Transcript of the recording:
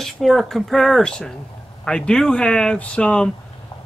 Just for a comparison, I do have some